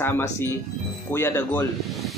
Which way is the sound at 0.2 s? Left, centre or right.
Left.